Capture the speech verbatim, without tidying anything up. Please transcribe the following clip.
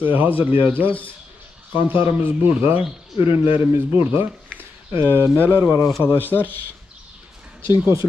Hazırlayacağız. Kantarımız burada, ürünlerimiz burada. Ee, neler var arkadaşlar? Çinko.